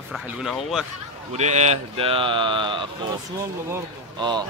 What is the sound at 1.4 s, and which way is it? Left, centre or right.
Speech, centre.